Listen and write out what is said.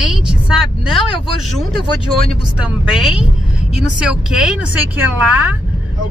Sabe? Não, eu vou junto, eu vou de ônibus também. E não sei o que, não sei o que lá.